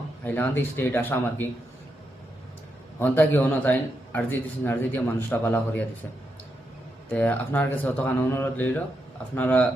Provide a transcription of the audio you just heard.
Hailakandi state Assam আর কি। হন্তা কি on তাইন আর্জি দিছেন, আর্জি দিয়া মানুষটা বালা করিয়া দিছে। তে আপনার কাছে অতখান অনুরোধ লইল, আপনারা।